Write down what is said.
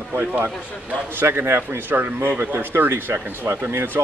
The play clock. Second half, when you started to move it, there's 30 seconds left. I mean, it's